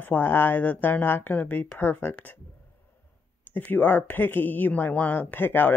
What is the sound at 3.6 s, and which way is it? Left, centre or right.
Speech, left.